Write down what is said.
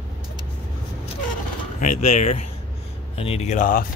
Right there, I need to get off.